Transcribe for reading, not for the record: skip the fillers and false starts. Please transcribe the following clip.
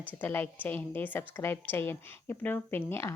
నచ్చితే లైక్ చేయండి, సబ్స్క్రైబ్ చేయండి. ఇప్పుడు పిన్ని.